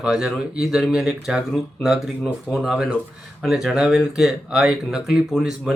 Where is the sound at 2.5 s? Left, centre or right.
Centre.